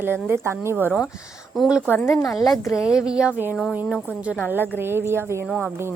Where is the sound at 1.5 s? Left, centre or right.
Centre.